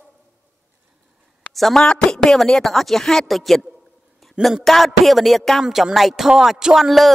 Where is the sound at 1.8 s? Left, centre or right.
Centre.